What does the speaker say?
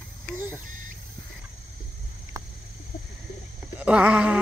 Wow.